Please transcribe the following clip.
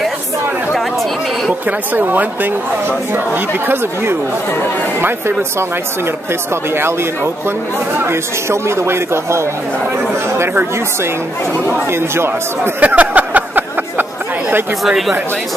Kids.tv. Well, can I say one thing? Because of you, my favorite song I sing at a place called The Alley in Oakland is Show Me the Way to Go Home, that I heard you sing in Jaws. Thank you very much.